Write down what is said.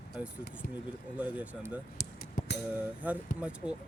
Hani sürtüşmeli bir olay da yaşandı. Her maç o.